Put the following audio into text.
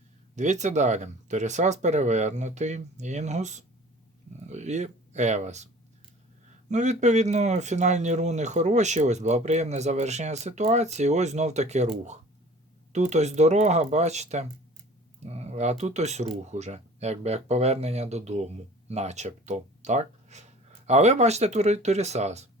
Дивіться далі. Торісас перевернутий, Інгус і Евас. Ну, відповідно, фінальні руни хороші, ось благоприємне завершення ситуації, ось знов таки рух. Тут ось дорога, бачите, а тут ось рух уже, якби як повернення додому, начебто, так? Але бачите, Турісас.